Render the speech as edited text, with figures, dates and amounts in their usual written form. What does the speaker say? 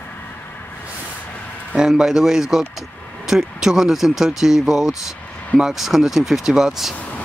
And by the way, it's got 230 volts, max 150 watts.